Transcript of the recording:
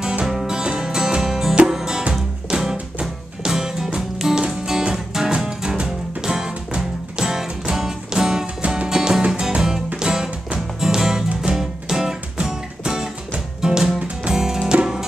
(no speech)